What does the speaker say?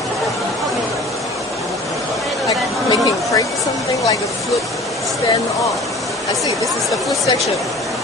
Like making crepe or something, like a food stand off. I see, this is the food section.